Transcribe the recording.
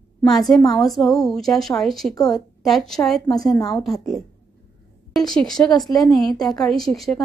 माझे मावसभाऊ ज्या शाळेत शिकत त्याच शाळेत माझे नाव घातले. शिक्षक असल्याने त्या काळी शिक्षकांना.